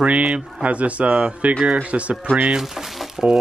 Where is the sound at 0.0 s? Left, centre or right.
Right.